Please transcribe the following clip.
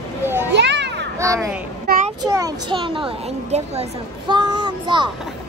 Yeah. All right. Subscribe to our channel and give us a thumbs up.